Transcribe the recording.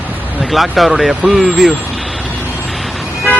இந்த clock டவருடைய full view.